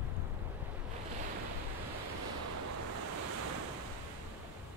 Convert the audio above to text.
(no speech)